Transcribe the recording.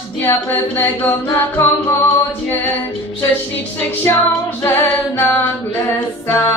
Dnia pewnego na komodzie prześliczny książę nagle stał.